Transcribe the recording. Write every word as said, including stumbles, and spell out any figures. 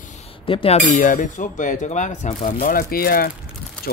Tiếp theo thì bên shop về cho các bác sản phẩm đó là cái.